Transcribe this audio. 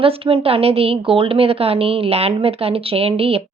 Investment అనేది gold మీద కానీ, ల్యాండ్ మీద కానీ చేయండి.